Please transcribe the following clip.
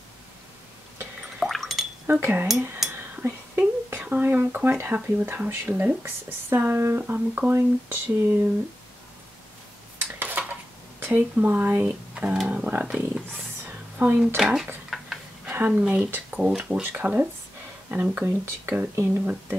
Okay, I think I am quite happy with how she looks, so I'm going to take my, what are these? Finetec handmade gold watercolors, and I'm going to go in with